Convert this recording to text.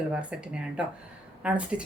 സൽവാർ സെറ്റിനാണ് കേട്ടോ. അൺസ്റ്റിച്ച്.